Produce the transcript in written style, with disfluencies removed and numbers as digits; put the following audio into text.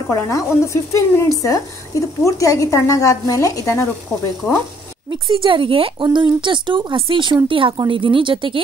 ಮಾಡ್ಕೊಳ್ಳೋಣ. ಒಂದು 15 ಮಿನಿಟ್ಸ್ ಇದು ಪೂರ್ತಿಯಾಗಿ ತಣ್ಣಗಾದ್ಮೇಲೆ ಇದನ್ನು ರುಬ್ಕೋಬೇಕು. ಮಿಕ್ಸಿ ಜಾರಿಗೆ 1 ಇಂಚಷ್ಟು ಹಸಿ ಶುಂಠಿ ಹಾಕೊಂಡಿದ್ದೀನಿ, ಜೊತೆಗೆ.